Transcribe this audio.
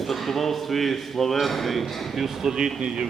Святкував свій славетний півстолітній.